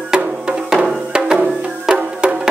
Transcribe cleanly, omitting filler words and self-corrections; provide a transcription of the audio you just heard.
(no speech)